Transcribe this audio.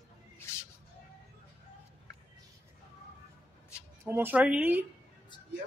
Almost ready to eat?